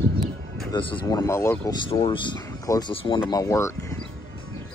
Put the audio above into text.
This is one of my local stores, closest one to my work.